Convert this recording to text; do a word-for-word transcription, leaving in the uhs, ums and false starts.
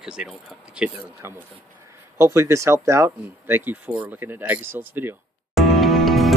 Because they don't, the kit doesn't come with them. Hopefully this helped out, and thank you for looking at Agicel's video.